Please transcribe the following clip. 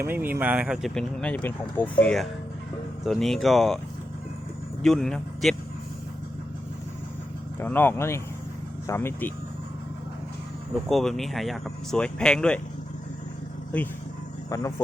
ไม่มีมานะครับ น่าจะเป็นของโปรเฟีย ตัวนี้ก็ ยุ่นครับเจ็ด แถวนอกแล้วนี่ สามมิติ โลโก้แบบนี้หายากครับ สวยแพงด้วย เฮ้ย ปัดน้ำฝน